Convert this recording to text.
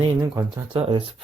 있는 관찰자 S.